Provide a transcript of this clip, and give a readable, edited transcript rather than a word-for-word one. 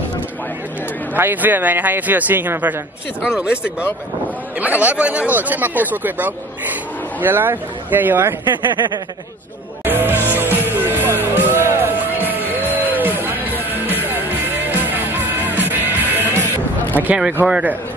How you feel, man? How you feel seeing him in person? Shit's unrealistic, bro. Am I live right now? Hold on, check my post real quick, bro. You alive? Yeah, you are. I can't record.